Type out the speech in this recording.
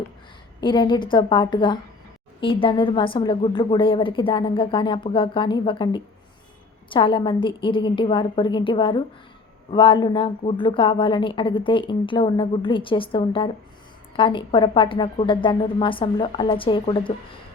ఈ రెండింటితో పాటుగా ఈ ధనుర్మాసంలో గుడ్లు కూడా ఎవరికి దానంగా కానీ అప్పుగా కానీ ఇవ్వకండి. చాలామంది ఇరుగింటి వారు, పొరుగింటి వారు వాళ్ళు నా గుడ్లు కావాలని అడిగితే ఇంట్లో ఉన్న గుడ్లు ఇచ్చేస్తూ ఉంటారు. కానీ పొరపాటున కూడా ధనుర్మాసంలో అలా చేయకూడదు.